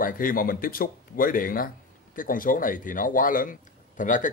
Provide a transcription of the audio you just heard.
Bạn khi mà mình tiếp xúc với điện đó, cái con số này thì nó quá lớn. Thành ra cái.